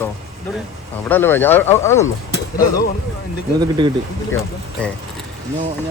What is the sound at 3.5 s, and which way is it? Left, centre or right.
Speech, centre.